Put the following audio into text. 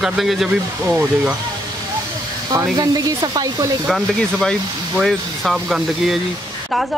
कर देंगे जब भी वो हो जाएगा। पानी गंदगी सफाई को लेकर, गंदगी सफाई वही साफ गंदगी है जी। ताज़ा।